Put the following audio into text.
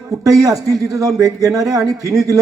कुठेही असतील तिथे जाऊन भेट घेणार आहे आणि फ्युनिक्युलर.